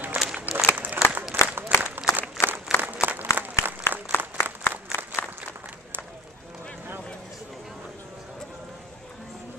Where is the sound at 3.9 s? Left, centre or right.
Left.